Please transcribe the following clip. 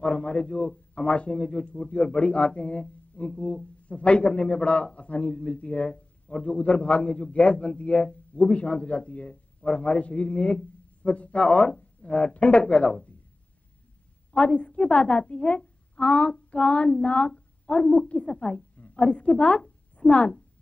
और हमारे जो आमाशय में जो छोटी और बड़ी आंतें हैं उनको सफाई करने में बड़ा आसानी मिलती है और जो उदर भाग में जो गैस बनती है वो भी शांत हो जाती है और हमारे शरीर में एक स्वच्छता और ठंडक पैदा होती है। और इसके बाद आती है आँख, कान, नाक और मुख की सफाई और इसके बाद स्नान।